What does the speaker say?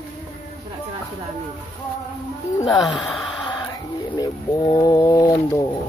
Nah, ini bondo.